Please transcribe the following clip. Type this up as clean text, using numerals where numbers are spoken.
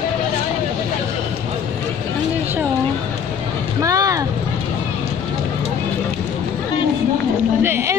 Andun siya, oh. Ma!